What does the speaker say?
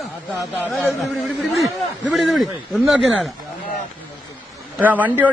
പിടി, പിടി, പിടി, ഇത് പിടി, ഇത് പിടി. ഒന്നാക്കിനാല വണ്ടി.